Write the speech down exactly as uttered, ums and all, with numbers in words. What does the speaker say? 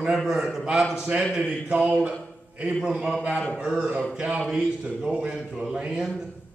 Whenever the Bible said that he called Abram up out of Ur of Chaldees to go into a land.